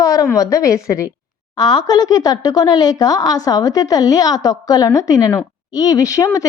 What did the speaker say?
ద్వారం వద్ద వేసిరి. ఆకలికి తట్టుకొనలేక ఆ సవతి తల్లి ఆ తొక్కలను తినెను. ఈ విషయము.